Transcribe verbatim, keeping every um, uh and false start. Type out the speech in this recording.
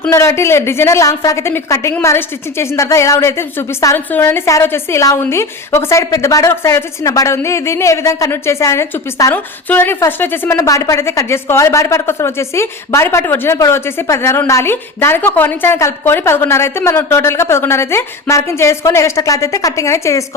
ఉన్నటువంటి designer long frock అయితే మీకు కటింగ్ మరియు స్టిచ్చింగ్ చేసిన తర్వాత ఎలా అయితే చూపిస్తాను. చూడండి, శారీ వచ్చేసి ఇలా ఉంది. ఒక సైడ్ పెద్ద బార్డర్, ఒక సైడ్ వచ్చి చిన్న బార్డర్ ఉంది. దీన్ని ఏ విధంగా కన్వర్ట్ చేశారని చూపిస్తాను. చూడండి, ఫస్ట్ వచ్చేసి మనం బాడీ పార్ట్ అయితే కట్ చేసుకోవాలి. బాడీ పార్ట్ కోసం వచ్చేసి body part original పొడవు వచ్చేసి పదిన్నర ఉండాలి. దానికి ఒక వన్ ఇంచ్ కలుపుకొని పదకొండున్నర అయితే మనం టోటల్ గా పదకొండున్నర అయితే మార్కింగ్ చేసుకొని ఎక్స్ట్రా క్లాత్ అయితే కటింగ్ అనేది చేసుకోవాలి.